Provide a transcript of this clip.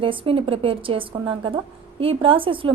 రెసిపీని ప్రిపేర్ చేసుకున్నాం కదా. ఈ ప్రాసెస్లో.